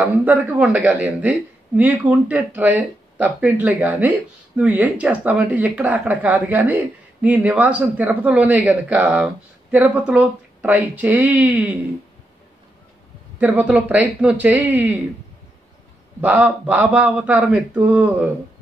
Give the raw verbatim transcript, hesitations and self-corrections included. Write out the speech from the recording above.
అందరికీ ఉండగలిగింది. నీకు ఉంటే ట్రై తప్పేంట్లే, కానీ నువ్వు ఏం చేస్తావంటే ఇక్కడ అక్కడ కాదు, కానీ నీ నివాసం తిరుపతిలోనే కనుక తిరుపతిలో ట్రై చేయి, తిరుపతిలో ప్రయత్నం చేయి, బా బాబా అవతారం ఎత్తు.